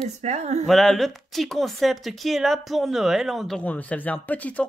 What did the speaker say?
J'espère. Voilà le petit concept qui est là pour Noël. Donc ça faisait un petit temps.